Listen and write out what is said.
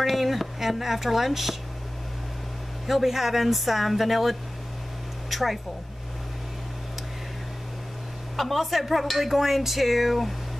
Morning and after lunch, he'll be having some vanilla trifle. I'm also probably going to